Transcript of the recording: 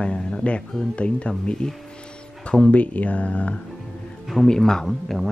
Nó đẹp hơn, tính thẩm mỹ, không bị mỏng, đúng không?